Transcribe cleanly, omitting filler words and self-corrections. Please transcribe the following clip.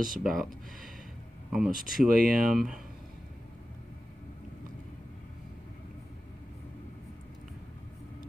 About almost 2 a.m.